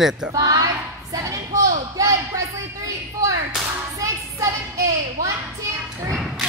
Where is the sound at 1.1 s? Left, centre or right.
Right.